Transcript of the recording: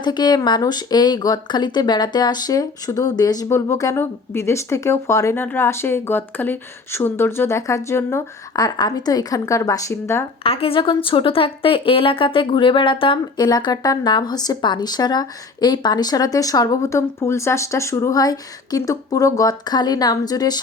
থেকে মানুষ এই গদখালিতে বেড়াতে আসে। শুধু দেশ বলবো কেন, বিদেশ থেকেও ফরেনাররা আসে এই গদখালির সৌন্দর্য দেখার জন্য। আর আমি তো এখানকার বাসিন্দা। আগে যখন ছোট থাকতে এলাকাতে ঘুরে বেড়াতাম, এলাকাটার নাম হচ্ছে পানিসারা। এই পানিসারাতে সর্বপ্রথম ফুল চাষটা শুরু হয়, কিন্তু পুরো গদখালি নাম জুড়ে।